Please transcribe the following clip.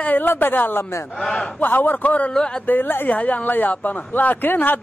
Ay la dagaalameen waxa warka hore loo caddeey la'yahayaan la yaabana, laakiin.